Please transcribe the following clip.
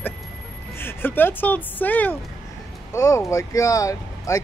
That's on sale. Oh my God. I